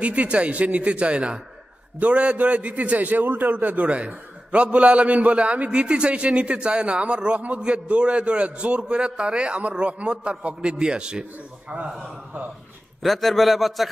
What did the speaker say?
দিতে চাই, সে নিতে চায় না। দৌড়ায় দৌড়ায় দিতে চাই, সে উল্টা উল্টা দৌড়ায়। রব্বুল আলামিন বলে, আমি দিতে চাই, সে নিতে চায় না, আমার রহমত গিয়ে দৌড়ায় দৌড়ায় জোর করে তারে আমার রহমত তার পকেটে দিয়ে আসে। রাতের বেলায় বাচ্চা।